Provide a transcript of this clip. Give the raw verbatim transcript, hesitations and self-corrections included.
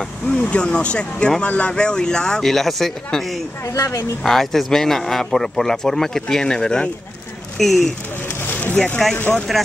Mm, yo no sé, yo ¿No? nomás la veo y la hago. ¿Y la hace? Sí. Es la venita. Ah, esta es vena, ah, por, por la forma que tiene, ¿verdad? Sí. Y, y acá hay otra.